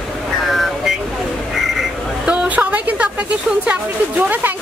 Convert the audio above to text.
Thank you. তো সবাই কিন্তু আপনাকে শুনছে, আপনি একটু জোরে thank.